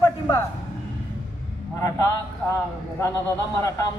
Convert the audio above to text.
पाठिंबा. मराठा राणादादा मराठा.